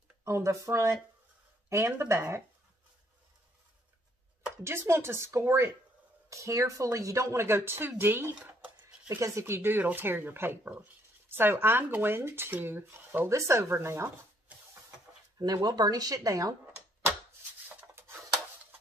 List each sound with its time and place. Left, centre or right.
0.2 s speech: right
1.7 s speech: right
4.6 s speech: right
6.3 s speech: right
7.3 s speech: right
8.5 s dishes: right
9.2 s speech: right
13.3 s speech: right
15.3 s speech: right
17.6 s rub: right